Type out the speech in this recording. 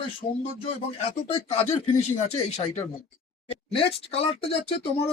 সৌন্দর্য এবং এতটাই কাজের ফিনিশিং আছে এই শাড়িটার মধ্যে। নেক্সট কালারটা যাচ্ছে তোমার।